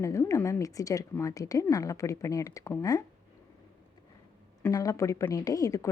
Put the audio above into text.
அதுவும் நம்ம மிக்ஸி ஜாருக்கு மாற்றிட்டு நல்லா பொடி பண்ணி எடுத்துக்கோங்க. நல்லா பொடி பண்ணிவிட்டு இது கூட.